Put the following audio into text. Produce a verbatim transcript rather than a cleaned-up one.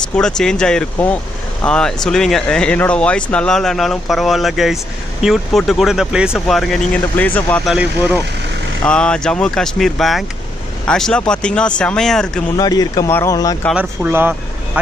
கூட சேஞ்ச் ஆகிருக்கும். சொல்லுவீங்க என்னோடய வாய்ஸ் நல்லா இல்லைனாலும் பரவாயில்ல கைஸ், மியூட் போட்டு கூட இந்த பிளேஸை பாருங்கள். நீங்கள் இந்த பிளேஸை பார்த்தாலே போதும். ஜம்மு காஷ்மீர் பேங்க் ஆக்சுவலாக பார்த்தீங்கன்னா செமையாக இருக்குது. முன்னாடி இருக்க மரம்லாம் கலர்ஃபுல்லாக.